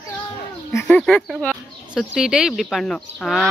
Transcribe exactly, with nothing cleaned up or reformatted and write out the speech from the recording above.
சுத்திட்டே இப்படி பண்ணும். ஆ.